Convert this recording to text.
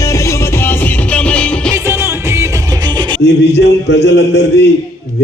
ఈ విజయం ప్రజలందరిది.